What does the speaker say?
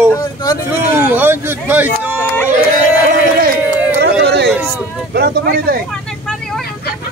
200 pesos. Barato man day.